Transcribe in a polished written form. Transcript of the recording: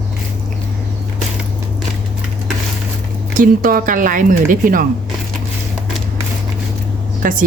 กินต่อกันหลายมื้อเด้พี่น้อง ก็สิ